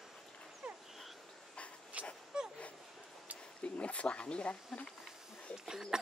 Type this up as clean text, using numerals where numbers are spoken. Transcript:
មានស្វានេះណា។